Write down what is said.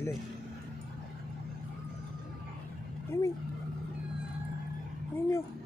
Mimi. Mew.